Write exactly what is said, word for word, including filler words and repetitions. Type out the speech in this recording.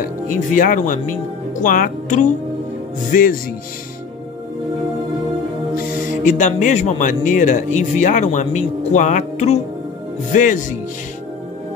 Enviaram a mim quatro vezes. E da mesma maneira enviaram a mim quatro vezes.